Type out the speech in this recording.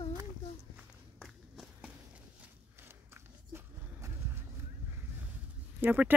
You're protect.